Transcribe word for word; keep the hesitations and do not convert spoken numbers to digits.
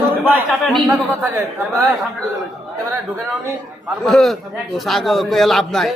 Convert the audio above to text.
তো সাগর কয়ে লাভ নাই।